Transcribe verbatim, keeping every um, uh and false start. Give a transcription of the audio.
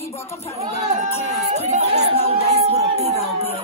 Broke, I'm probably rocking a cash. Pretty face, no waist with a big old bag.